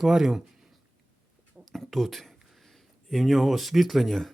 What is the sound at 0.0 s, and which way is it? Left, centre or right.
Speech, centre.